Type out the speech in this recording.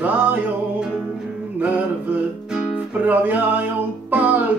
Dają nerwy, wprawiają palce.